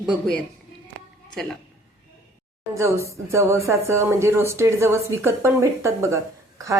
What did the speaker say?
बघूयात. चला, जवसाचं म्हणजे रोस्टेड जवस विकत पण भेटतात बघा.